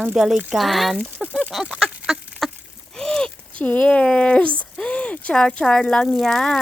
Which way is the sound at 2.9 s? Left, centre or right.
Centre.